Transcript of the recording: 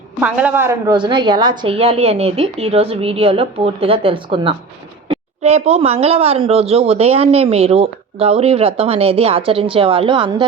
మంగళవారం రోజున ఎలా చెయ్యాలి అనేది ఈరోజు వీడియోలో పూర్తిగా తెలుసుకుందాం. రేపు మంగళవారం రోజు ఉదయాన్నే మీరు గౌరీ వ్రతం అనేది ఆచరించే వాళ్ళు అందరూ.